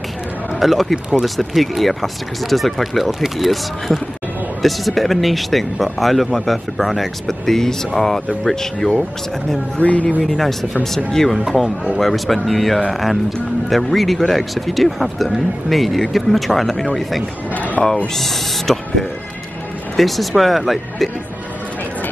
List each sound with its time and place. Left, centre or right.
0.6 s speech: centre
9.8 s speech: left
10.2 s speech: centre
17.8 s speech: centre